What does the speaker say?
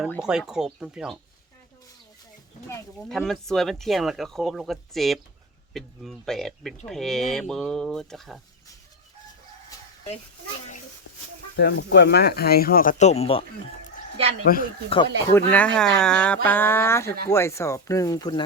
มันบ่ค่อยครบนะพี่น้อง ถ้ามันสวยมันเที่ยงแล้วก็ครบแล้วก็เจ็บ เป็นแบดเป็นแผลเบิดจ้ะค่ะ เพิ่นมากล้วยมาให้ห่อกระต้มบ่ ย่านนี่คุยกิน ขอบคุณนะคะป้าถือกล้วยสอบหนึ่งพุ่นนะ